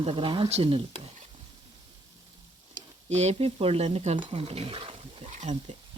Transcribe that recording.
100 గ్రాములు చిన్నులపాయలు. ఏపీ పొళ్ళన్నీ కలుపుకుంటున్నాయి అంతే.